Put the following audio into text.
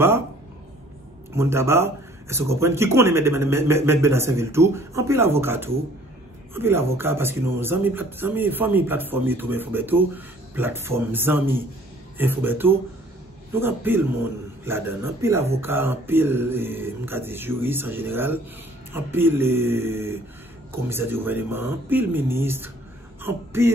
Moun Taba, est-ce que vous comprenez, qui connaît Maître Bernard Saint-Vil tout, en pile avocat tout, en pile avocat parce que nous, amis, famille plateforme YouTube Info Bertho, plateforme Zami Info Bertho, nous avons pile monde là-dedans, un pile avocat, un pile, on dit juriste en général, un pile commissaire du gouvernement, un pile ministre, un pile.